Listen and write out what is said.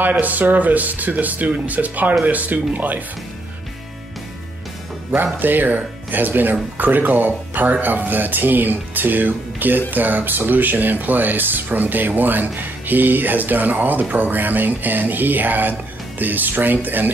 A service to the students as part of their student life. Rob Thayer has been a critical part of the team to get the solution in place from day one. He has done all the programming and he had the strength and